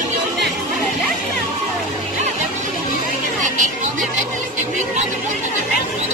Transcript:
Because they ate all their veggies and drank all the milk on the ground.